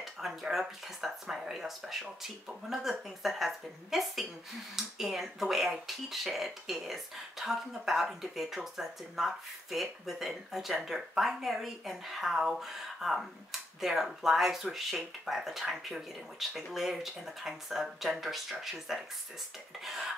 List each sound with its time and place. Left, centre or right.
0.0 s speech: centre